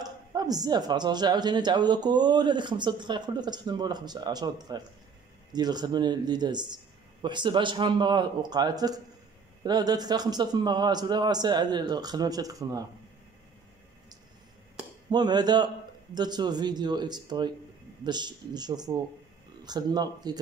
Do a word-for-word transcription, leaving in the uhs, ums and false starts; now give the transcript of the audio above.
آه بزاف، غترجع عاوتاني تعاود كل هذيك خمسة دقائق ولا كتخدم ولا خمسة عشرة دقائق ديال الخدمة اللي دازت، وحسبها شحال من مرة وقعت لك. لا دارت لك خمسة مرات ولا غا ساعة ديال الخدمة مشات لك في النهار. المهم هذا درتو فيديو exprès باش نشوفو الخدمة كي.